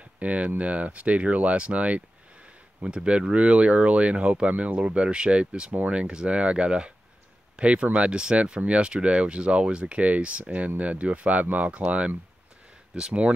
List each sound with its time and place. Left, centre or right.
0.2 s speech: right